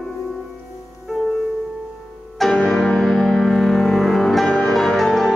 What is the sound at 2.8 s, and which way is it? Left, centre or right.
Music, centre.